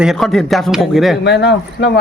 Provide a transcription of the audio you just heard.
เฮ็ดคอนเทนต์จ่าสมคกอีกเด้ แม่เนาะเรา